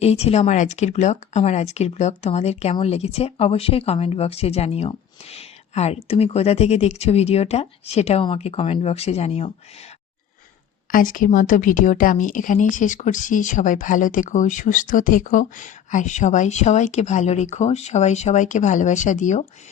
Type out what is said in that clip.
এই ছিল আমার আজকের ব্লগ। আমার আজকের ব্লগ তোমাদের কেমন লেগেছে অবশ্যই কমেন্ট বক্সে জানিও। আর তুমি কোথা থেকে দেখছো ভিডিওটা সেটাও আমাকে কমেন্ট বক্সে জানিও। আজকের মতো ভিডিওটা আমি এখানেই শেষ করছি। সবাই ভালো থেকো, সুস্থ থেকো, আর সবাই সবাইকে ভালো রেখো, সবাই সবাইকে ভালোবাসা দিও।